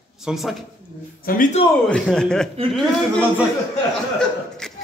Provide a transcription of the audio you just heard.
65. C'est un mytho. Hulk, c'est 65.